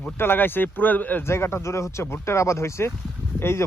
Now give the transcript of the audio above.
ভুট্টা লাগাইছে, এই পুরো জায়গাটা জুড়ে হচ্ছে ভুট্টার আবাদ হয়েছে। এই যে।